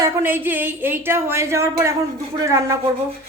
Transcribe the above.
এখন এই যে এইটা হয়ে যাওয়ার পর এখন দুপুরে রান্না করব।